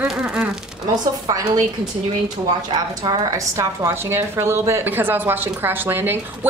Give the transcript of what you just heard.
I'm also finally continuing to watch Avatar. I stopped watching it for a little bit because I was watching Crash Landing.